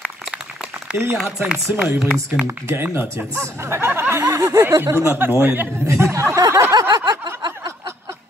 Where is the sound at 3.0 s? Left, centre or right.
Right.